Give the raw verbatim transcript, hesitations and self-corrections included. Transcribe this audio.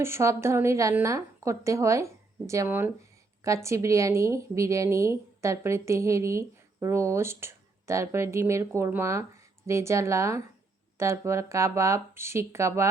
সব ধরনের রান্না করতে হয়, যেমন কাচ্চি বিরিয়ানি, বিরিয়ানি, তারপরে তেহেরি, রোস্ট, তারপরে ডিমের কোরমা, রেজালা, তারপর কাবাব, শিক কাবাব।